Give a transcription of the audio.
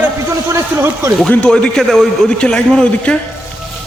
পিছনে চলে এসেছিল হুট করে। ও কিন্তু ওই দিকটা, ওই দিকটা লাইট মারো, ওই দিকটা।